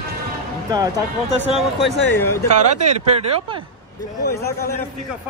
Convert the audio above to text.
Então, tá acontecendo alguma coisa aí. Cara dele, perdeu, pai? Depois a galera fica.